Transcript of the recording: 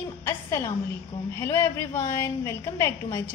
Assalamu alaikum. Hello everyone, welcome back to my channel.